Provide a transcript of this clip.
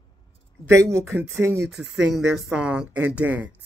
They will continue to sing their song and dance.